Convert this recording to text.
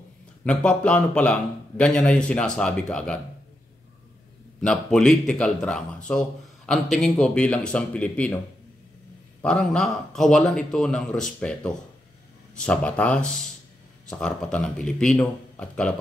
Nagpaplano pa lang, ganyan na yung sinasabi kaagad na political drama. So, ang tingin ko bilang isang Pilipino, parang nakawalan ito ng respeto sa batas, sa karapatan ng Pilipino at